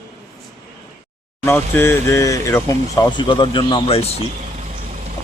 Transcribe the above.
হচ্ছে যে এরকম সাহসিকতার জন্য আমরা এসেছি।